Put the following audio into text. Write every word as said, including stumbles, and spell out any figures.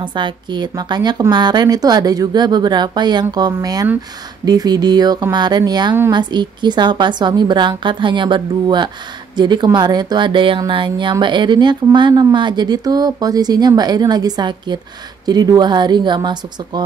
Sakit. Makanya kemarin itu ada juga beberapa yang komen di video kemarin yang Mas Iki sama Pak Suami berangkat hanya berdua. Jadi kemarin itu ada yang nanya, Mbak Erinnya kemana, Mak? Jadi tuh posisinya Mbak Erin lagi sakit. Jadi dua hari nggak masuk sekolah.